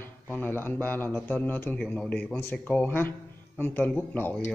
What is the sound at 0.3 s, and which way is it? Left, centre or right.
Speech, left.